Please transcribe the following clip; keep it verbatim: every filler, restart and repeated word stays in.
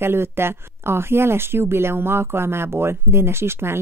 Előtte a jeles jubileum alkalmából Dénes István.